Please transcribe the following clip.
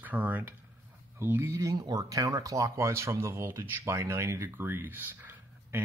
Current leading or counterclockwise from the voltage by 90 degrees.